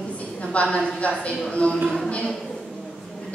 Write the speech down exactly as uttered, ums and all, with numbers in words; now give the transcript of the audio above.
Si na ba nan ga se do nom in.